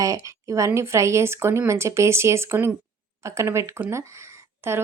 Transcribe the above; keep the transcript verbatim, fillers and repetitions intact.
ఇవన్నీ ఫ్రై చేసుకొని మంచిగా పేస్ట్ చేసుకొని పక్కన పెట్టుకున్న. తర్వాత.